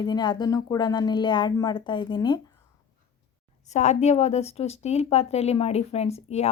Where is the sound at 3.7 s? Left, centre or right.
Left.